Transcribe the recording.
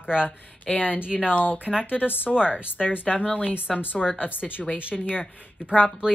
And, you know, connected to source. There's definitely some sort of situation here. You probably